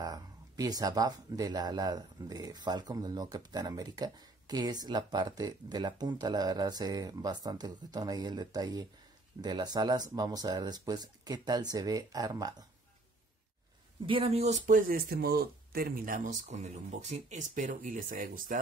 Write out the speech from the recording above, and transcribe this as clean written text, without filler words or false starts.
Pieza BAF de la ala de Falcon, del nuevo Capitán América, que es la parte de la punta. La verdad se ve bastante coquetón ahí el detalle de las alas. Vamos a ver después qué tal se ve armado. Bien amigos, pues de este modo terminamos con el unboxing. Espero y les haya gustado.